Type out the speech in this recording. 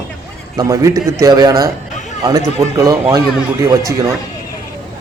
நம்ம வீட்டுக்கு தேவையான அனைத்து பொருட்களும் வாங்கி முன்கூட்டியே வச்சுக்கணும்.